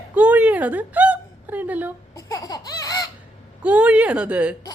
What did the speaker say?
കോഴിയാണത്? പറയണ്ടല്ലോ, കോഴിയാണത്.